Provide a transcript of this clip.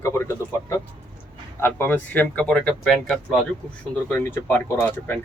কাপড় একটা দোপাট্টা। আর পাবেন সেম কাপড় একটা প্যান্ট কাট প্লাজো, খুব সুন্দর করে নিচে পার করা আছে প্যান্ট।